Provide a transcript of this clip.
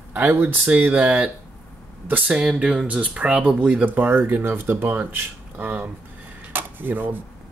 I would say that the Sand Dunes is probably the bargain of the bunch. You know,